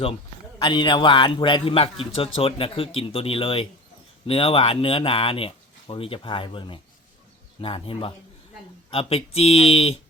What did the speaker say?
ชม อันนี้นะหวาน ผู้ใดที่มักกินสดๆนะ คือกินตัวนี้เลย เนื้อหวานเนื้อหนาเนี่ย บ่มีจะพาให้เบิ่งเนี่ย นั่นเห็นบ่ เอาไปจี่